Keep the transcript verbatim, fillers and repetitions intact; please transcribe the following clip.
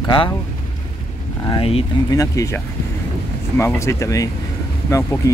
Carro. Aí estamos vindo aqui já. Vou filmar vocês também. Filmar um pouquinho.